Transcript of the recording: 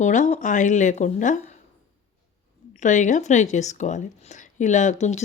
కూడా ఆయిల్ లేకుండా డ్రైగా ఫ్రై చేసుకోవాలి. ఇలా తుంచి.